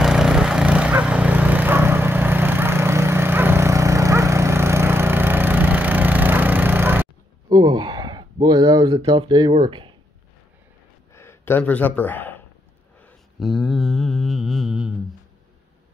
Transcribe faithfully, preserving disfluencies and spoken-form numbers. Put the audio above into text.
Oh, boy, that was a tough day work. Time for supper. Mm.